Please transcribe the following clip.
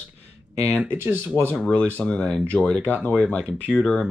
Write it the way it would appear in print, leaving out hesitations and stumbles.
And it just wasn't really something that I enjoyed. It got in the way of my computer and